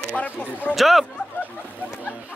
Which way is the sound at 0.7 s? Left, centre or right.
Centre.